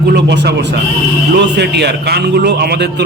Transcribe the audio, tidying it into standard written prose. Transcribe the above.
গুলো বসা বসা, লো সেট ইয়ার, কানগুলো আমাদের।